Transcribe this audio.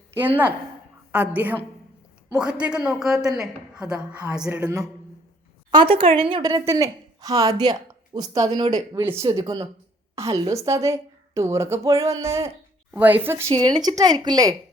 എന്നാൽ അദ്ദേഹം മുഖത്തേക്ക് നോക്കാതെ തന്നെ അതാ ഹാജരിടുന്നു. അത് കഴിഞ്ഞ ഉടനെ തന്നെ ഹാദ്യ ഉസ്താദിനോട് വിളിച്ചു ചോദിക്കുന്നു, ഹലോ ഉസ്താദെ, ടൂറൊക്കെ പോയി വന്ന് വൈഫ് ക്ഷീണിച്ചിട്ടായിരിക്കില്ലേ?